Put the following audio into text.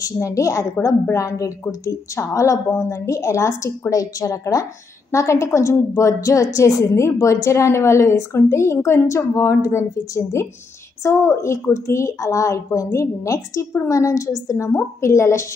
వచ్చిందండి. అది కూడా బ్రాండెడ్ కుర్తీ, చాలా బాగుందండి. ఎలాస్టిక్ కూడా ఇచ్చారు అక్కడ. నాకంటే కొంచెం బొజ్జ వచ్చేసింది, బొజ్జ రాని వాళ్ళు వేసుకుంటే ఇంకొంచెం బాగుంటుంది అనిపించింది. సో ఈ కుర్తీ అలా అయిపోయింది. నెక్స్ట్ ఇప్పుడు మనం చూస్తున్నాము పిల్లల.